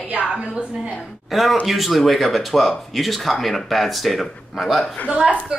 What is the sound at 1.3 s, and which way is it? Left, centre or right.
Speech, centre.